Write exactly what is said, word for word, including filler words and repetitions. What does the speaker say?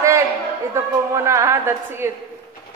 Ito po muna ha, that's it.